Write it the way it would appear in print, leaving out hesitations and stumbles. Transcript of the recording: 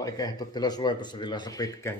Eikä ehto suljetussa tilassa pitkään.